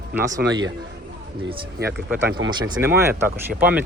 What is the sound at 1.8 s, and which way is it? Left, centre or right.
Speech, centre.